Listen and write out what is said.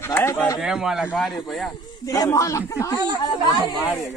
Dejemos a la Cari, pues ya. Dejemos a la Cari.